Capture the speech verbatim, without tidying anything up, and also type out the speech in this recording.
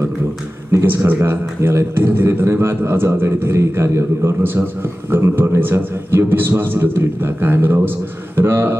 गर्नुभयो। निकेश खड्का, यहाँलाई धेरै धेरै धन्यवाद। अझ अगाडि धेरै कार्यहरू गर्नु छ, गर्नुपर्नेछ। यो विश्वास र दृढता कायम रहोस् र।